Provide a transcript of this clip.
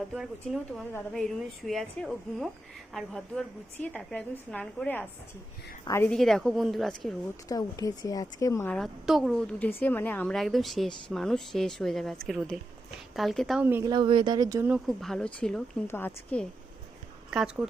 ঘর দুয়ার গুছিয়ে নেবো। তোমাদের দাদাভাই এই রুমে শুয়ে আছে, ও ঘুমোক। আর ঘর দুয়ার গুছিয়ে তারপরে একদম স্নান করে আসছি। আর এদিকে দেখো বন্ধুরা, আজকে রোদটা উঠেছে, আজকে মারাত্মক রোদ উঠেছে, মানে আমরা একদম শেষ, মানুষ শেষ হয়ে যাবে আজকে রোদে। কালকে তাও মেঘলা ওয়েদারের জন্য খুব ভালো ছিল, কিন্তু আজকে কাজ করতে।